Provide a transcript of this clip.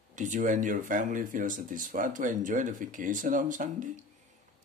Did you and your family feel satisfied to enjoy the vacation on Sunday?